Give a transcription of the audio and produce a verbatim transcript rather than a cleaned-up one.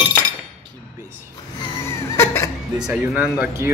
Qué imbécil. Desayunando aquí.